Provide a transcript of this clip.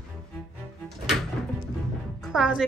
Closet.